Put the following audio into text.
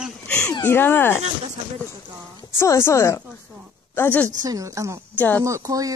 いらない。なんか喋るとか。そうだよ、そうだよ。そうそう。あ、じゃあ、そういうの、じゃあこういう。